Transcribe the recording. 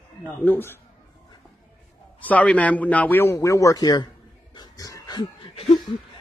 No. No. Sorry, ma'am. No, we don't work here.